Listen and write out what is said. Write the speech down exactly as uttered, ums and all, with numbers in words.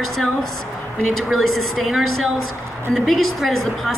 Ourselves. We need to really sustain ourselves. And the biggest threat is the possibility.